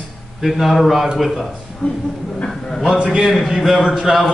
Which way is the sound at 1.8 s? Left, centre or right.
Left.